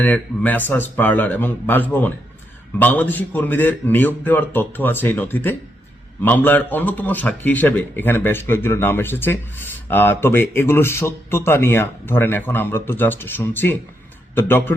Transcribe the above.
Massage parlour এবং বাসভবনে বাংলাদেশি কর্মীদের নিয়োগ দেওয়ার তথ্য আছে এই নথিতে। মামলার অন্যতম সাক্ষী হিসেবে এখানে বেশ কয়েকজনের নাম এসেছে। তবে এগুলোর সত্যতা নিয়ে ধরেন এখন আমরা তো জাস্ট শুনছি। তো ডক্টর।